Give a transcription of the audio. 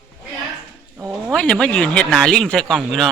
โอ้ยเดี๋ยวมายืนเฮ็ดหน้าลิงใส่กล้องอยู่เนาะ